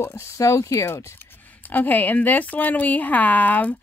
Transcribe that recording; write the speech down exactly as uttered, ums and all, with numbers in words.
So cute. Okay, in this one we have